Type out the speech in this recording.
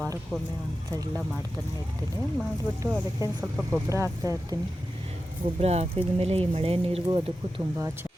ವಾರಕ್ಕೊಮ್ಮೆ ಅಂತ ಎಲ್ಲ ಮಾಡ್ತಾನೆ ಇರ್ತೀನಿ. ಮಾಡಿಬಿಟ್ಟು ಅದಕ್ಕೆ ಸ್ವಲ್ಪ ಗೊಬ್ಬರ ಹಾಕ್ತಾ ಇರ್ತೀನಿ. ಗೊಬ್ಬರ ಹಾಕಿದ ಮೇಲೆ ಈ ಮಳೆ ನೀರಿಗೂ ಅದಕ್ಕೂ ತುಂಬ.